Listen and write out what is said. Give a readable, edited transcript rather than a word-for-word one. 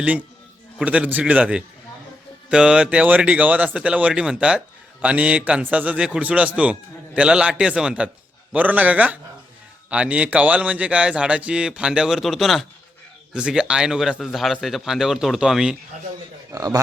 Link कुठेतरी दुसरीकडे जाते. तर त्या वरडी गवत असतं त्याला वरडी म्हणतात आणि कणसाचं जे खुडसूड असतो त्याला लाटे असं म्हणतात, बरोबर ना काका? आणि कवाल म्हणजे काय, झाडाची फांद्यावर तोडतो ना, जसं की आयन वगैरे असतं, झाड असतं, त्याच्या फांद्यावर तोडतो आम्ही.